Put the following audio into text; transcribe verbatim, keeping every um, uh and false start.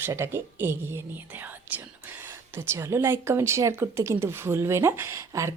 ব্যবসাটাকে এগিয়ে নিয়ে দেওয়ার জন্য। তো চলো, like, comment, share করতে কিন্তু ভুলবে না। আর।